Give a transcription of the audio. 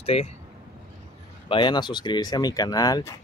Vayan a suscribirse a mi canal.